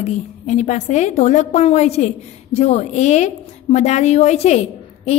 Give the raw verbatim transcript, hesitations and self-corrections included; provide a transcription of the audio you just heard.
એની પાસે ઢોલક પણ હોય છે. જો એ મદારી હોય છે એ.